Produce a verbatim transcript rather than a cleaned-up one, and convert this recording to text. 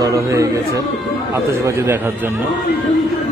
জড়ো হয়ে গেছে আতশবাজি দেখার জন্য।